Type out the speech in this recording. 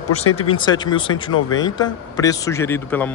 Por 127.190, preço sugerido pela